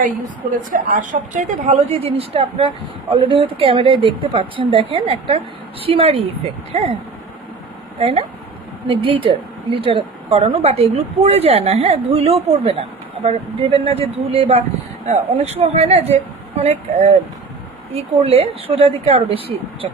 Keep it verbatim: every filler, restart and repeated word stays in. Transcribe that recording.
Use করেছে। আর সবচাইতে ভালো যে জিনিসটা আপনারা অলরেডি হয়তো ক্যামেরায় দেখতে পাচ্ছেন, দেখেন একটা শিমারি ইফেক্ট, হ্যাঁ, তাই না? মানে গ্লিটার গ্লিটার করানো, বাট এগুলো পড়ে যায় না, হ্যাঁ, ধুইলেও পড়বে না। আবার ভেবেন না যে ধুলে বা অনেক সময় হয় না যে অনেক ই করলে সোজা দিকে আরো বেশি।